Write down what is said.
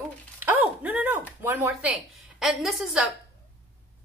Oh, no. One more thing. And this is a